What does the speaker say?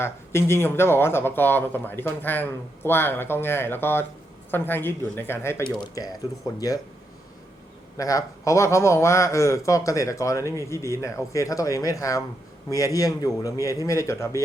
จริงๆผมจะบอกว่าสปกเป็นกฎหมายที่ค่อนข้างกว้างแล้วก็ง่าย แล้วก็ค่อนข้างยืดหยุ่นในการให้ประโยชน์แก่ทุกๆคนเยอะ นะครับ เพราะว่าเขามองว่าเออก็เกษตรกรนั้นไม่มีที่ดินน่ะโอเค ถ้าตัวเองไม่ทำเมียที่ยังอยู่หรือเมียที่ไม่ได้จดทะเบียน